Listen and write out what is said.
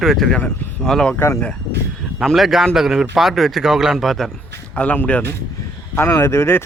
வச்சுருக்காங்க. முதல்ல உக்காருங்க. நம்மளே காண்டில் இருக்கிறோம், இவர் பாட்டு வச்சு கவுக்கலான்னு பார்த்தார். அதெல்லாம் முடியாது. ஆனால் இது விஜய்.